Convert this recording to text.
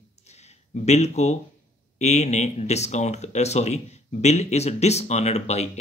Bill को ए ने discount, sorry, bill is dishonoured by।